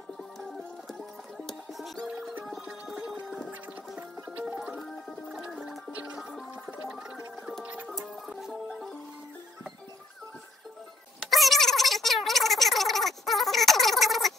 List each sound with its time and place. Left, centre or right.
0.2 s music: centre
4.4 s music: centre
7.9 s music: centre
11.2 s a sound: centre